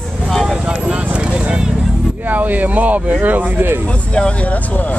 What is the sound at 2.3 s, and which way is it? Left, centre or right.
Speech, right.